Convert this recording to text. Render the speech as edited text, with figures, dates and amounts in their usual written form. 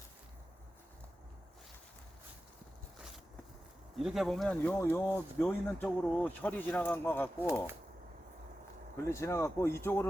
이렇게 보면 요 묘 있는 쪽으로 혈이 지나간 것 같고, 근래 지나갔고 이쪽으로.